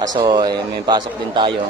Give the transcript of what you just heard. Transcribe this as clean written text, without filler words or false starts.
Kaso may pasok din tayo.